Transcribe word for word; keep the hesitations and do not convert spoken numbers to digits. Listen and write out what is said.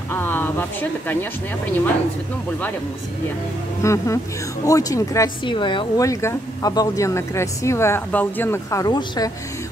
А вообще-то, конечно, я принимаю на Цветном бульваре в Москве. Угу. Очень красивая Ольга, обалденно красивая, обалденно хорошая.